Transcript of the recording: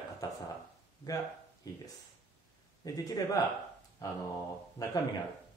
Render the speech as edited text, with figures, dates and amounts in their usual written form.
硬さがいいです。できれば中身が